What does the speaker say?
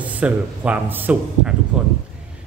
เสิร์ฟความสุขค่ะทุกคน